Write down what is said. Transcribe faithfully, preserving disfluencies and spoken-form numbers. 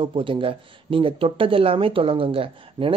போதுங்க. நீங்கள் தொட்டதெல்லாமே தொடங்குங்க. நினை.